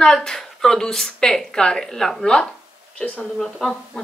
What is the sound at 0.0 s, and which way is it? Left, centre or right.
A woman's voice, centre.